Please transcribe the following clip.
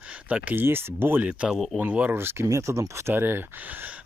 Так и есть. Более того, он варварским методом, повторяю,